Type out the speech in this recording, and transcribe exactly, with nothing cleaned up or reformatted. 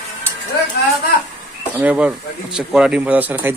আমি আবার হচ্ছে কড়া ডিম ভাজা ছাড়া খাই।